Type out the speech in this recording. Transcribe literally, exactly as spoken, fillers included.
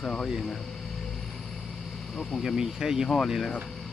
ของเขาเองนะครับ ก็คงจะมีแค่ยี่ห้อนี้แหละครับ